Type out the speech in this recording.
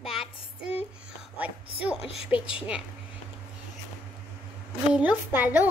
Bersten und zu und spitschnell. Die Luftballons.